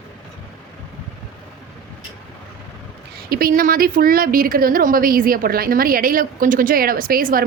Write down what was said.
இப்போ இந்த மாதிரி ஃபுல்லாக இப்படி இருக்கிறது வந்து ரொம்பவே ஈஸியாக போடலாம். இந்த மாதிரி இடையில கொஞ்சம் கொஞ்சம் ஸ்பேஸ் வரும்.